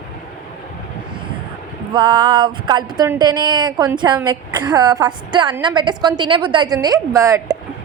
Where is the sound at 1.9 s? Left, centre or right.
Centre.